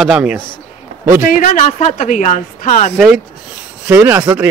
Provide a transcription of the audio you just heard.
ადამიანს. მოდი. სეირან ასატრიანს თან. სეირან.